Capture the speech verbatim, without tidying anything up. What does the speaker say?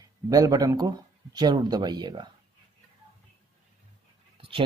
Bell button को जरूर दबाइएगा। तो।